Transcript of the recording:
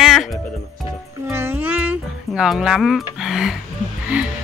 Ngon lắm.